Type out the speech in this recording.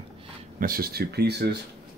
That's just two pieces.